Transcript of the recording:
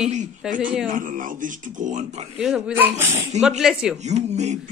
I could not allow this to go unpunished. ꯏꯔꯨꯊꯣꯛꯄꯤꯗꯣꯏꯅꯤ꯫ God bless you. You may be.